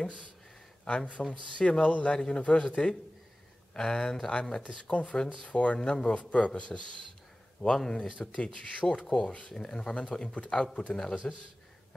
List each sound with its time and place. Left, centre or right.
0.8 s speech: left
1.2 s speech: left
1.8 s speech: left
2.1 s speech: centre
5.8 s speech: centre
6.1 s speech: left
7.6 s speech: centre
8.2 s speech: left
9.0 s speech: centre